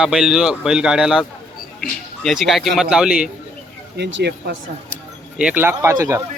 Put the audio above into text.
बैलगाड्याला याची काय किंमत लावली? यांची 1.5 सांग. 1,05,000.